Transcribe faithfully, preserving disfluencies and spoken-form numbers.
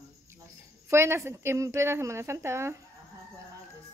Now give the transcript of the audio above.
Fue en, la, en plena Semana Santa, ¿verdad? Ajá, fue más de